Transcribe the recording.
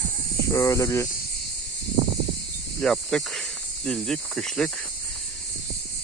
Şöyle bir yaptık, dildik, kışlık.